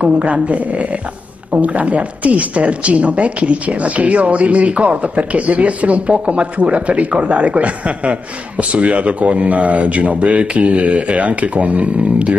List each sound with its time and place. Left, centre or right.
0.0 s a woman's voice: right